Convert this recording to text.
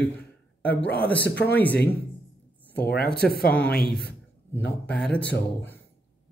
A rather surprising 4 out of 5. Not bad at all.